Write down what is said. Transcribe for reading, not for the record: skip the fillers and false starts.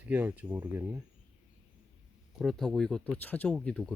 어떻게 할지 모르겠네. 그렇다고 이것도 찾아오기도.